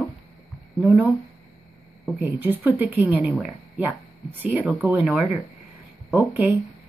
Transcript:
No, no. Okay, just put the king anywhere. Yeah, see, it'll go in order. Okay.